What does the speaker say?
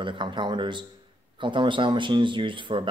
The Comptometers. Comptometer style machines used for